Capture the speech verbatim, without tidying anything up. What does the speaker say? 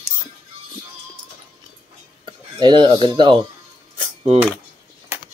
Ayun na, oh, ganito oh. Mm.